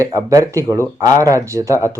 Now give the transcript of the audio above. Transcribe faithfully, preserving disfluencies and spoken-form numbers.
ಅಭ್ಯರ್ಥಿಗಳು ಆ ರಾಜ್ಯದ ಅಥವಾ.